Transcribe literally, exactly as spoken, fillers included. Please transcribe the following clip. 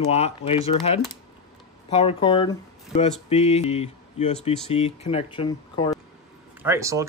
Watt laser head, power cord, U S B, U S B C connection cord. All right, so look.